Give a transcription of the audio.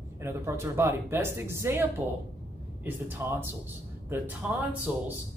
In other parts of our body. Best example is the tonsils. The tonsils